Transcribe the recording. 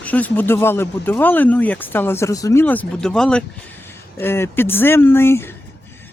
Щось будували, будували, ну, як стало зрозуміло, збудували підземний.